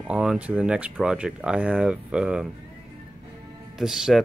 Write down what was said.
On to the next project. I have this set.